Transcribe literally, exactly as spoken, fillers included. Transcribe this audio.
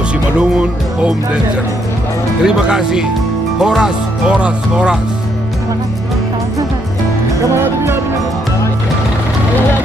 Simalungun Home Dancer. Terima kasih. Horas, horas, horas.